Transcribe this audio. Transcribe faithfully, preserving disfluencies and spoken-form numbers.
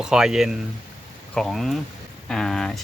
คอยเย็น ของอ่า